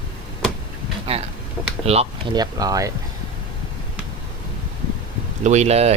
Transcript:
อ่ะ ล็อกให้เรียบร้อย ลุยเลย